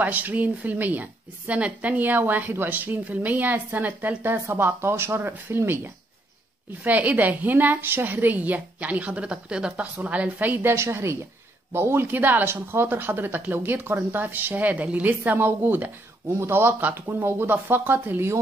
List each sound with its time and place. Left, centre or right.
0.0 s a woman's voice: right
6.8 s a woman's voice: right
10.8 s a woman's voice: right
15.3 s a woman's voice: right